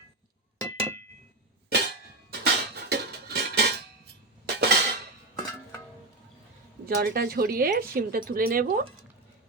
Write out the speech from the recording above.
জলটা ঝরিয়ে শিমটা তুলে নেব।